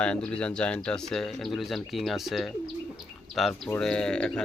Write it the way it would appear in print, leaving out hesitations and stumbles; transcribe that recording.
Andalusian giant আছে, Andalusian king আছে, তারপরে এখানে।